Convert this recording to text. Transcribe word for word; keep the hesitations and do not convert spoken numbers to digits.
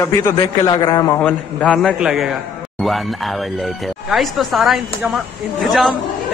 अभी तो देख के लग रहा है माहौल भयानक लगेगा। One hour later. Guys तो सारा इंतजाम इंतजाम।